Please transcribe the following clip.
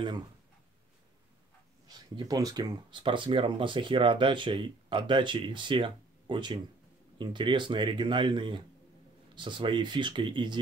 Японским спортсменом Масахиро Адачи, и все очень интересные, оригинальные, со своей фишкой.